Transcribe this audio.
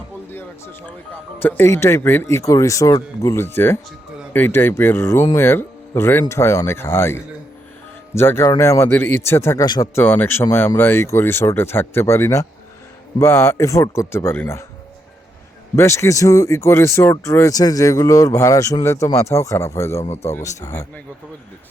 তো এই টাইপের ইকো রিসোর্টগুলিতে এই টাইপের রুমের রেন্ট হয় অনেক হাই, যার কারণে আমাদের ইচ্ছে থাকা সত্ত্বেও অনেক সময় আমরা ইকো রিসোর্টে থাকতে পারি না বা এফোর্ড করতে পারি না। বেশ কিছু ইকো রিসোর্ট রয়েছে যেগুলোর ভাড়া শুনলে তো মাথাও খারাপ হয়ে যাওয়ার মতো অবস্থা হয়।